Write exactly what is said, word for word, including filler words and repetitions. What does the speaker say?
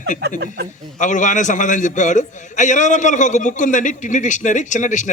అప్పుడు బాగానే సమాధానం చెప్పేవాడు. ఆ ఇరవై రూపాయలకు ఒక బుక్ ఉందండి, టిన్ని డిక్షనరీ, చిన్న డిక్షనరీ.